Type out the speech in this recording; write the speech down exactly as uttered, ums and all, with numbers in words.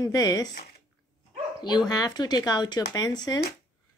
This, you have to take out your pencil.